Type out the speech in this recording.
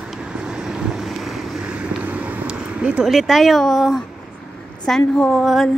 Dito ulit tayo. Sun Hall.